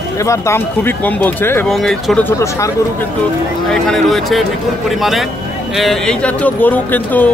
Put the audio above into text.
এবার দাম খুবই কম বলছে এবং এই ছোট ছোট ষাঁড় গরু কিন্তু এখানে রয়েছে বিপুল পরিমাণে। এই জাতীয় গরু কিন্তু।